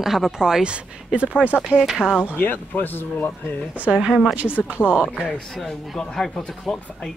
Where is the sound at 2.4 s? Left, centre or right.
Left.